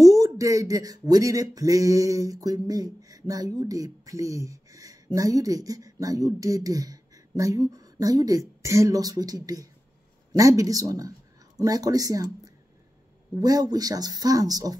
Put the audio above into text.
Who dey there? Where did they play? Queen May. Now you dey play. Now you dey there. Now you dey tell us what it dey. Now be this one now. When I call it am, well wishers, fans of